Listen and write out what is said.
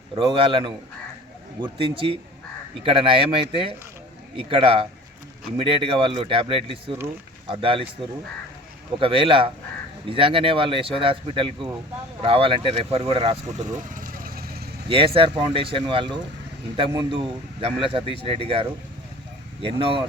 రోగాలను గుర్తించి ఇక్కడ నయమైతే ఇక్కడ ఇమ్మీడియట్గా వాళ్ళు ట్యాబ్లెట్లు ఇస్తుర్రు, అద్దాలు ఇస్తుర్రు. ఒకవేళ నిజంగానే వాళ్ళు యశోద హాస్పిటల్కు రావాలంటే రెఫర్ కూడా రాసుకుంటుర్రు. జేఎస్ఆర్ ఫౌండేషన్ వాళ్ళు ఇంతకుముందు జమ్ముల సతీష్ రెడ్డి గారు ఎన్నో